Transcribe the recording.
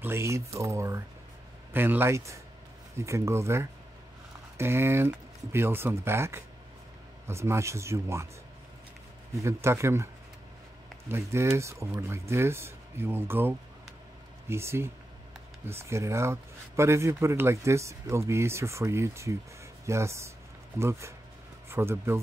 Blade or pen light, you can go there, and bills on the back as much as you want. You can tuck them like this or like this. It will go easy. Let's get it out. But if you put it like this, it'll be easier for you to just look for the bill.